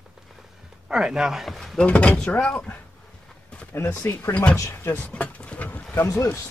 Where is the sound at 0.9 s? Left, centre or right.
Centre.